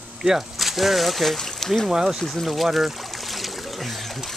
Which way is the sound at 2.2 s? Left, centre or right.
Centre.